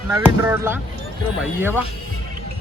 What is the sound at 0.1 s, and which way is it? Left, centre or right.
Speech, centre.